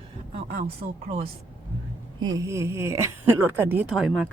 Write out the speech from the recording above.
เอาเอา so close เฮ้เฮ้เฮ้รถคันนี้ถอยมา